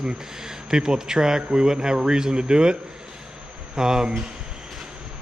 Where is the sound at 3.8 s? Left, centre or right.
Centre.